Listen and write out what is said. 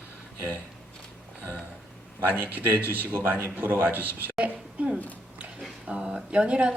예, 많이 기대해 주시고 많이 보러 와 주십시오. 연이라는.